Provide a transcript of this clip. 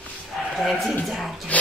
Plenty.